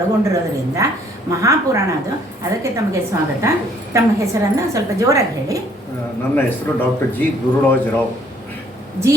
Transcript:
ಒಳಗೊಂಡಿರೋದ್ರಿಂದ ಮಹಾಪುರಾಣ ಅದು. ಅದಕ್ಕೆ ತಮಗೆ ಸ್ವಾಗತ. ತಮ್ಮ ಹೆಸರನ್ನು ಸ್ವಲ್ಪ ಜೋರಾಗಿ ಹೇಳಿ. ನನ್ನ ಹೆಸರು doctor G Gururaj Rao. G.